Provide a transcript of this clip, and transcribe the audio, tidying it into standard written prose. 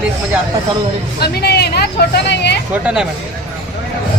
म्हणजे आता चालू झाली. कमी नाही आहे ना? छोटं नाही आहे? छोटं नाही मॅडम.